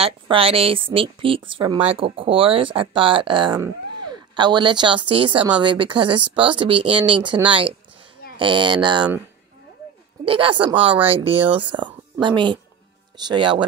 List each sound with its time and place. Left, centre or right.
0.0 s speech: right
10.2 s a woman's voice: right